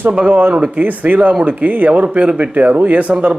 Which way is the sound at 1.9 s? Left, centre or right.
Right.